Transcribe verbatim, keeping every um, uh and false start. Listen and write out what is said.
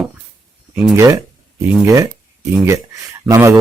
இங்கே, இங்கே, இங்கே நமக்கு.